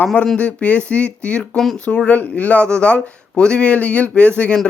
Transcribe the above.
அமர்ந்து பேசி தீர்க்கும் சூழல் இல்லாததால் பொதுவெளியில் பேசுகின்றனர்.